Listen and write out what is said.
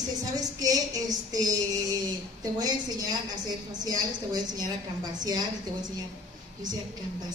¿Sabes qué? Te voy a enseñar a hacer faciales, te voy a enseñar a cambasear y te voy a enseñar. Yo decía,